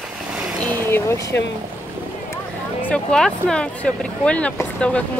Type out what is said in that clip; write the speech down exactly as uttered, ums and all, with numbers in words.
И, в общем, все классно, все прикольно. После того, как мы